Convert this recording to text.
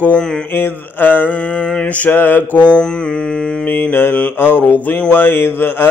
إذ أنشأكم من الأرض وإذ.